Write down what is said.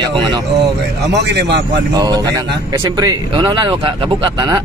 Akong ano. Okay. Amo gini mga kuan nimo. Oo, kanang kay siyempre una-una no, kabugat na na.